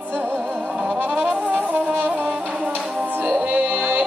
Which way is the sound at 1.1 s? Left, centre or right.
Right.